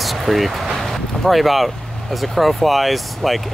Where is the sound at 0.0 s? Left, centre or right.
Centre.